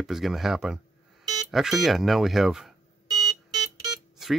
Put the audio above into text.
Is going to happen. Actually, yeah, now we have 3